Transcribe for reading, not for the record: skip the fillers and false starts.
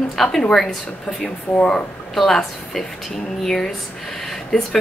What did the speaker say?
I've been wearing this perfume for the last 15 years. This